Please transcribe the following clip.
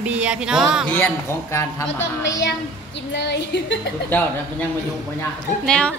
เบียร์พี่น้อง ความเพียรของการทำอาหาร บ่ต้องเรียง กินเลย ทุกเจ้าเนี่ยมันยังมาอยู่มายะ แนว